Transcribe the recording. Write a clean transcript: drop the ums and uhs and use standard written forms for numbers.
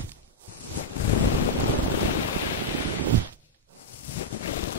(no speech)